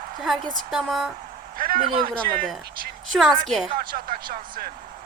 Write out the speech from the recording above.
Herkes çıktı ama biri vuramadı. Szymański. Karşı atak şansı.